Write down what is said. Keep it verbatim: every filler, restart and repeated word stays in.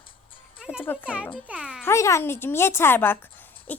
Hadi bakalım. Bir daha. Hayır anneciğim, yeter bak.